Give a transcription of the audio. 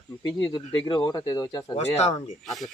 Pension దుడ్డు దగ్గర ఒకటో తేదీ వచ్చేస్తుంది. వస్తా ఉంది. అట్లా.